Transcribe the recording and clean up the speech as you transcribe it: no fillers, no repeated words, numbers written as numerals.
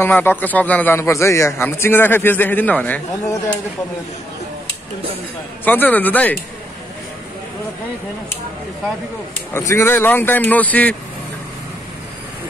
टक्क सबजना जानुपर्छ है। यहाँ हाम्रो चिङ्गो दाइ फेस देखाइदिनु न भने। सन्चै हुनुहुन्छ दाइ? चिङ्गो दाइ long time no see.